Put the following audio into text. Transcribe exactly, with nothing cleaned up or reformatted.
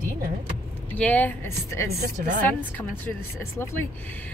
Now. Yeah, it's, it's the sun's coming through. This, it's lovely.